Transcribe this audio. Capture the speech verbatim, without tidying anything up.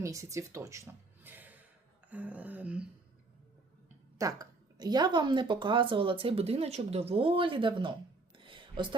Місяців точно. Ем, так, я вам не показувала цей будиночок доволі давно.